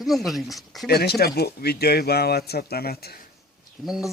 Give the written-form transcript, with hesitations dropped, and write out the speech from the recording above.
Kimin kızıymış? Kimin? Enişte bu videoyu bana WhatsApp'tan at. Kimin kızı?